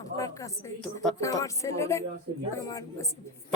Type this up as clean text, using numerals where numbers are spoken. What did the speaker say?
আপনার কাছে আমার ছেলেরা আমার কাছে।